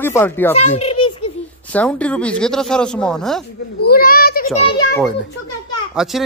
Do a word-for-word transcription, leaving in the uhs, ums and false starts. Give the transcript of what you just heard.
की पार्टी आपकी seventy rupees की थी। सेवेंटी रुपीज का इतना सारा सामान है। पूरा। चलो कोई नहीं, अच्छी।